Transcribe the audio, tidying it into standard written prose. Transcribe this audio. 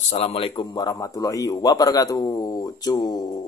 Assalamualaikum warahmatullahi wabarakatuh. Cu.